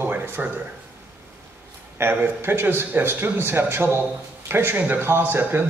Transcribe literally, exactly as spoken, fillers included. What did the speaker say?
Any further. And if pictures, if students have trouble picturing the concept in